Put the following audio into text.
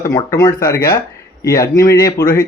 మొట్టమొదటిసారిగా ఈ అగ్నిమీడే పురోహిత్.